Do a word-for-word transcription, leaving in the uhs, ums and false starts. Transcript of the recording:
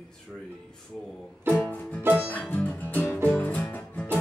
Three, four.